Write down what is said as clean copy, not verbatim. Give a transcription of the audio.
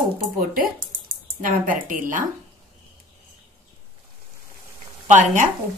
உப்பு போட்டு நம்ம பிரட்டிடலாம். பாருங்க,